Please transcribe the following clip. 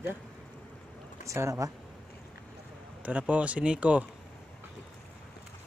Sana ba? Ito na po si Nico.